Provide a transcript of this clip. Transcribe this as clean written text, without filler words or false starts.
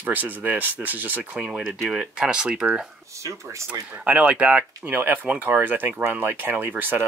Versus this. This is just a clean way to do it. Kind of sleeper. Super sleeper. I know, like back, you know, F1 cars, I think run like cantilever setup.